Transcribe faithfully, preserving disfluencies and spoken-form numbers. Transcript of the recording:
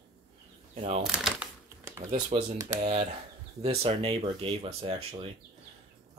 You know, now this wasn't bad. This our neighbor gave us, actually.